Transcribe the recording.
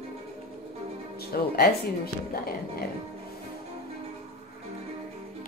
Czy to był Esil, mi się wydaje? Nie wiem.